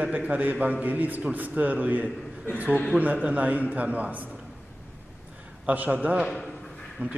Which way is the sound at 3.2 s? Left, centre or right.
Right.